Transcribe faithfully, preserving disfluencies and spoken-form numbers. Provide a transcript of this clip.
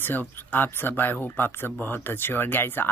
सब आप सब, I hope आप सब बहुत अच्छे हो। और गाइस।